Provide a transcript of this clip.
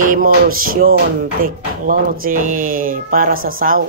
Emulsion technology para sa.